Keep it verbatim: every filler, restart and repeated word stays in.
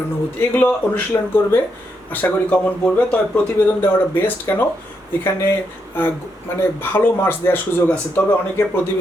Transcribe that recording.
অনুভূতি, এগুলো অনুশীলন করবে, আশা করি কমন পড়বে। তবে প্রতিবেদন দেওয়াটা বেস্ট, কেন এখানে মানে ভালো মার্কস দেওয়ার সুযোগ আছে। তবে অনেকে প্রতিবেদন।